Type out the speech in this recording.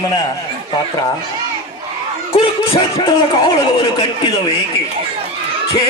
ಪಾತ್ರ. ಕುರುಕ್ಷೇತ್ರದ ಕಾಳಗವನ್ನು ಕಟ್ಟಿದ ವೇಕೆ.